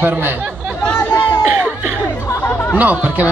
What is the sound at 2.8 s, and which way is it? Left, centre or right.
Speech, right.